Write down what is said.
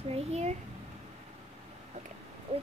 Right here. Okay, we